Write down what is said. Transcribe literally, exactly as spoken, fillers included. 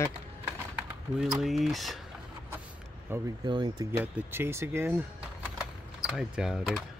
Willie's. Are we going to get the chase again? I doubt it.